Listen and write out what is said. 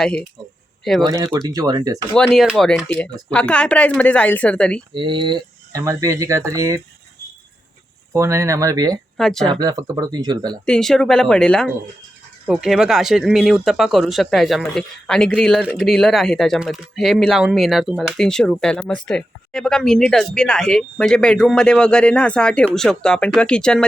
आहे. हो. 1 हे बघा. इयर कोटिंगची वॉरंटी असेल. 1 इयर वॉरंटी आहे. हा काय प्राइस मध्ये जाईल सर तरी? हे MRP याची काहीतरी 49 MRP आहे. पण आपल्याला फक्त पडतो 300 रुपयाला. 300 रुपयाला पडेल हा? हो. ओके, हे बघा, असे मिनी उत्तप्पा करू शकता ह्याच्यामध्ये आणि ग्रिलर आहे त्याच्यामध्ये. हे मी लावून मिळणार तुम्हाला 300 रुपयाला. मस्त आहे. हे बघा, मिनी डस्टबिन आहे, म्हणजे बेडरूममध्ये वगैरे ना असा ठेवू शकतो आपण किंवा किचनमध्ये.